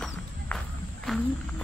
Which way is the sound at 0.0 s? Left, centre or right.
Centre.